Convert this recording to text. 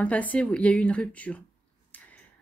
Dans le passé, il y a eu une rupture.